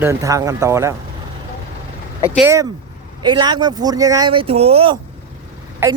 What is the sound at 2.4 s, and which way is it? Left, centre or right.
Speech, centre.